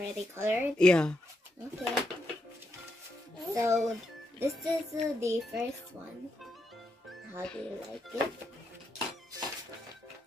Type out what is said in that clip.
Already colored? Yeah. Okay. So this is the first one. How do you like it?